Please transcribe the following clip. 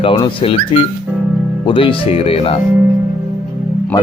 கவனம் செலுத்தி உதவி செய்கிறேனா?